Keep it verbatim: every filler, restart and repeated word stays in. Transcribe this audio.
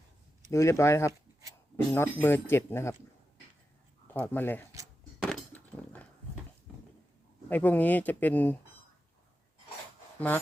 ดูเรียบร้อยนะครับ เป็นน็อตเบอร์เจ็ดนะครับ ถอดมาเลย ไอ้พวกนี้จะเป็น mark.